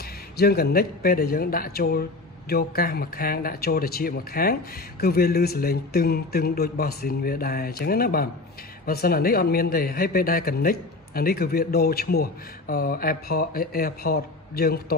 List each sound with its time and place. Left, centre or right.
0.4 s speech: left